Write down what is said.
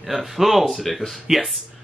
Oh. Sudeikis? Yes.